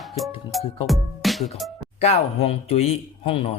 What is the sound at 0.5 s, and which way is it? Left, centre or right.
Speech, centre.